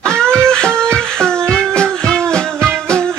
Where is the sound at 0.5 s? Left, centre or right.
Centre.